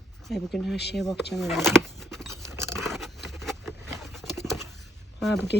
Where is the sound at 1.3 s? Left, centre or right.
Centre.